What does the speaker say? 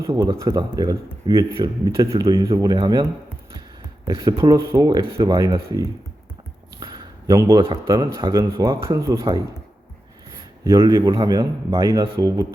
수보다 크다. 얘가 위에 줄, 밑에 줄도 인수분해하면 x 플러스 5, x 마이너스 2. 0보다 작다는 작은 수와 큰 수 사이. 연립을 하면 마이너스 5부터.